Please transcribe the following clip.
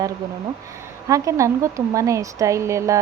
ಎಲ್ಲರಿಗೂ. ಹಾಗೆ ನನಗೂ ತುಂಬಾ ಇಷ್ಟ ಇಲ್ಲೆಲ್ಲ.